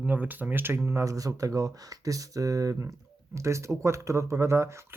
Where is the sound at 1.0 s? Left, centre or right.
Right.